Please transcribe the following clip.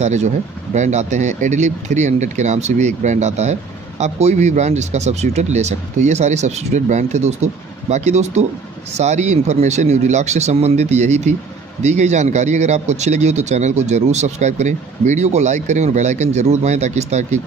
सारे जो है ब्रांड आते हैं। एडलिप 300 के नाम से भी एक ब्रांड आता है। आप कोई भी ब्रांड इसका सब्स्टिट्यूटेड ले सकते। तो ये सारे सब्स्टिट्यूटेड ब्रांड थे दोस्तों। बाकी दोस्तों सारी इन्फॉर्मेशन यूडिलॉक्स से संबंधित यही थी। दी गई जानकारी अगर आपको अच्छी लगी हो तो चैनल को जरूर सब्सक्राइब करें, वीडियो को लाइक करें और बेल आइकन जरूर दबाएं ताकि इस तरह की।